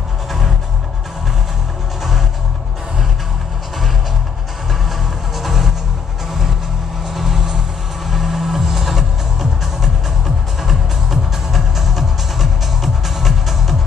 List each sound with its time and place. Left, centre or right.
5.3 s music: centre
7.2 s vehicle: centre
8.1 s music: centre